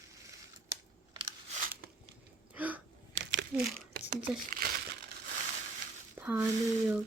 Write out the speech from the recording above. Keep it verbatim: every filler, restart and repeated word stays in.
헉, 우와, 진짜 신기하다. 바늘.